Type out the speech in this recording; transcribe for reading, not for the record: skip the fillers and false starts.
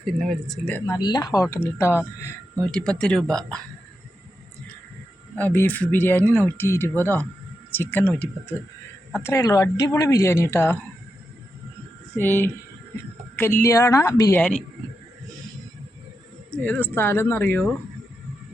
പിന്നെ വലിച്ചില്ല. നല്ല ഹോട്ടൽ കേട്ടോ. 110 രൂപ. ബീഫ് ബിരിയാണി 120-ഓ ചിക്കൻ 110, അത്രയേ ഉള്ളൂ. അടിപൊളി ബിരിയാണി കേട്ടോ. ഈ കല്യാണ ബിരിയാണി. ഏത് സ്ഥലം എന്നറിയോ?